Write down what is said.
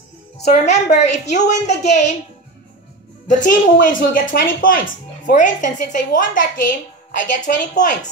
So remember, if you win the game, the team who wins will get 20 points. For instance, since I won that game, I get 20 points.